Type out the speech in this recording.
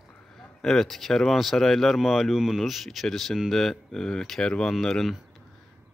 Evet, kervansaraylar malumunuz. İçerisinde kervanların